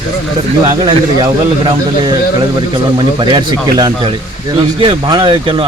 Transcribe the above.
Sir, ನೀವು ಆಗಲೇ ಅಂದ್ರೆ ಯಾವಾಗಲ್ಲ ಗ್ರಾಮದಲ್ಲಿ ಕಳೆದ ಬಾರಿ ಕೆಲವೊಂದು ಮನೆ ಪರಿಹಾರ ಸಿಕ್ಕಿಲ್ಲ ಅಂತೇಳಿ, ಹೀಗೆ ಬಹಳ ಕೆಲವು.